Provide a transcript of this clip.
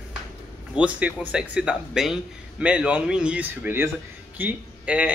Você consegue se dar bem melhor no início, beleza? Que é.